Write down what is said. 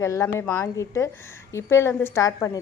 எல்லாமே வாங்கிட்டு இப்போலேருந்து ஸ்டார்ட் பண்ணி.